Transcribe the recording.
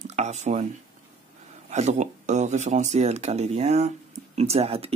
عفوا، واحد référentiel galiléen نتاع هاد.